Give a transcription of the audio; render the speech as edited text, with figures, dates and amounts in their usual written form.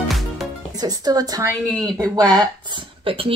So it's still a tiny bit wet, but can